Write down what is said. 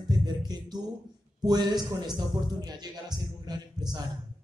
Entender que tú puedes con esta oportunidad llegar a ser un gran empresario.